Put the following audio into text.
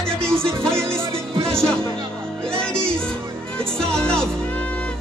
Music for your listening pleasure. Ladies, it's all love.